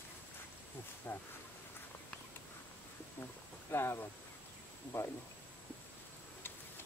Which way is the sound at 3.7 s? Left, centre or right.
Left.